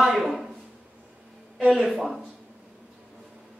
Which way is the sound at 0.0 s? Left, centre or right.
Centre.